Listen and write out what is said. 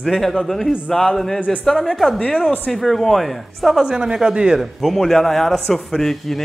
Zé, tá dando risada, né, Zé? Você tá na minha cadeira, ô sem vergonha? O que você tá fazendo na minha cadeira? Vamos olhar a Nayara sofrer aqui, né?